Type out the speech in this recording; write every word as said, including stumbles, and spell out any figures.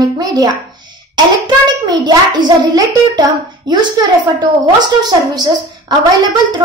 Media. Electronic media is a relative term used to refer to a host of services available through